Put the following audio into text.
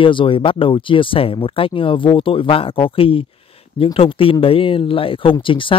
Rồi bắt đầu chia sẻ một cách vô tội vạ, có khi những thông tin đấy lại không chính xác.